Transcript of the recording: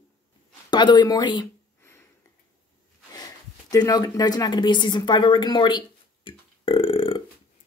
By the way, Morty, there's not gonna be a season 5 of Rick and Morty.